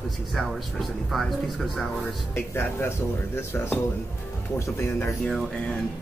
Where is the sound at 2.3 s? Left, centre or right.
Left.